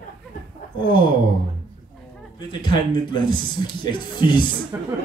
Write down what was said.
Oh. Bitte kein Mitleid, das ist wirklich echt fies.